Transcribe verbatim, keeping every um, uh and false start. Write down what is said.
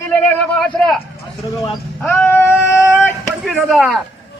पंचवीस हजार.